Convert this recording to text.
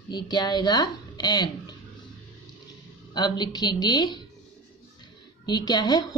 ये क्या आएगा? एन। अब लिखेंगे, ये क्या है?